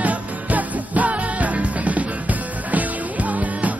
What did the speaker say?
Just a party.